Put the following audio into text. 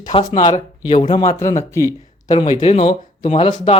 ठासणार एवढं मात्र नक्की. तर मैत्रिणींनो, तुम्हाला सुद्धा.